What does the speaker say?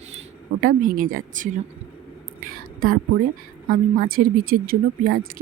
ওটা ভেঙে যাচ্ছিলো। তারপরে আমি মাছের বীজের জন্য পেঁয়াজকে।